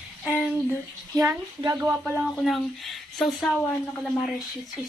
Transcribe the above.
And yan, gagawa pa lang ako ng sausawan ng calamares, which is